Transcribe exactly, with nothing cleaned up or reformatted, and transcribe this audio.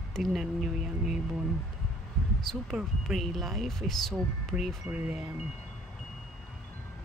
Tingnan nyo yung ibon. Super free. Life is so free for them.